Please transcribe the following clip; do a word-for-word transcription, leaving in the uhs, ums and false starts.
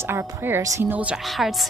Our prayers. He knows our hearts.